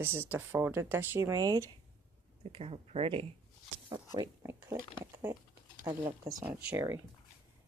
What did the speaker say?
This is the folder that she made. Look at how pretty. Oh, wait, my clip, my clip. I love this one, cherry.